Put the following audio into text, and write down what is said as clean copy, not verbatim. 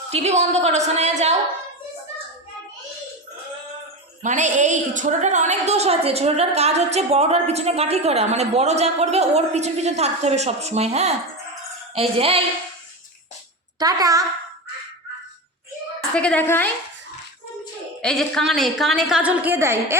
TV বন্ধ করো সানায়া, যাও। মানে এই ছোটটার অনেক দোষ আছে। ছোটটার কাজ হচ্ছে বড়টার পিছনে কাঠি করা, মানে বড় যা করবে ওর পিছন পিছন থাকতে হবে সবসময়। হ্যাঁ, এই যে এই টাটা থেকে দেখায়, এই যে কানে কানে কাজল কে দেয়?